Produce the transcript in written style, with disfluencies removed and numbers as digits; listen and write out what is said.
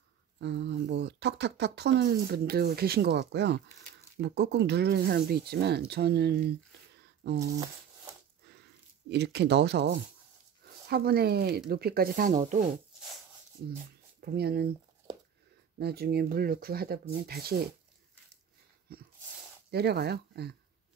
뭐 탁탁탁 터는 분도 계신 것 같고요. 뭐 꾹꾹 누르는 사람도 있지만 저는 이렇게 넣어서 화분의 높이까지 다 넣어도 보면은 나중에 물 넣고 하다 보면 다시 내려가요. 예.